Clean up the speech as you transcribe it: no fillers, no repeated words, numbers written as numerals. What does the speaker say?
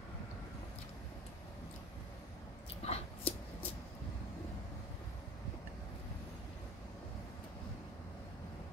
(no speech)